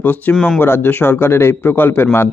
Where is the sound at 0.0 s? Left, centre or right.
Left.